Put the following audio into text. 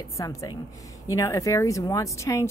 Something. You know, if Aries wants change,